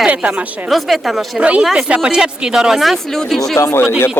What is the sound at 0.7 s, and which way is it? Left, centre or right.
Speech, centre.